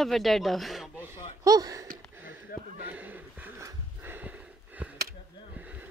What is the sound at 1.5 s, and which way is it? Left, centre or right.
Speech, right.